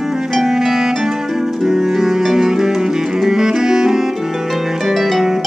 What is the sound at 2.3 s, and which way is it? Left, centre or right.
Saxophone, centre.